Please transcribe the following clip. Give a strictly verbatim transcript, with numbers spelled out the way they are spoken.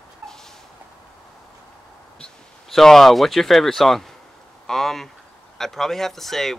So, uh, what's your favorite song? Um, I'd probably have to say.